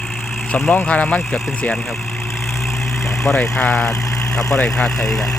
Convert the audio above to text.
สำรองค่าน้ำมันเกือบเป็นแสนครับ บ่ได้ค่าครับบ่ได้ค่าไถกัน